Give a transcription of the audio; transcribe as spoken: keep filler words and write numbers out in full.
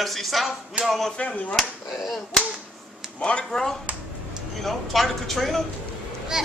N F C South, we all one family, right? Man, what? Mardi Gras, you know, Plight of Katrina.